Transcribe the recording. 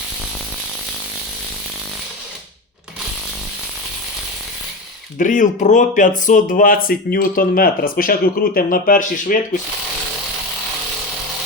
Drill Pro 520 ньютон-метра. Спочатку крутимо на першій швидкості.